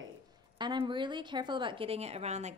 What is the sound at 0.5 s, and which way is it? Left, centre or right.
A woman's voice, centre.